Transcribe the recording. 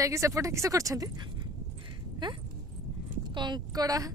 ଯାଇକି ସେପଟେ କିସ କରୁଛନ୍ତି? କଙ୍କଡ଼ା।